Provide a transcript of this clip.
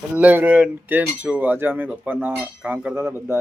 Hello everyone, કેમ છો? આજે અમે બપોરના કામ કરતા હતા બધા.